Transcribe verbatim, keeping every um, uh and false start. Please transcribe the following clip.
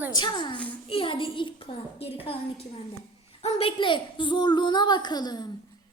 Çan. İyi hadi ilk kalan. Geri kalan iki bende. Ama bekle, zorluğuna bakalım.